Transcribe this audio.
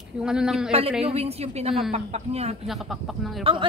Yung ano ng airplane. Yung wings yung pinakapakpak niya. Yung pinakapakpak ng Ang airplane.